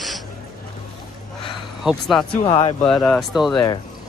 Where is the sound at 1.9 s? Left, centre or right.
Centre.